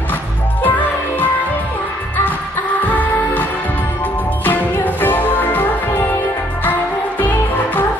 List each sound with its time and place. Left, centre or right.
0.6 s music: left
2.8 s music: left
4.5 s music: left